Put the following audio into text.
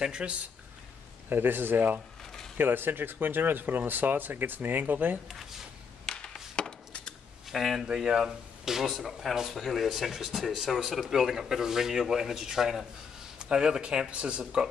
Centris. So this is our Heliocentris wind generator. Just put it on the side so it gets in the angle there. And we've also got panels for Heliocentris too. So we're sort of building a bit of a renewable energy trainer. Now the other campuses have got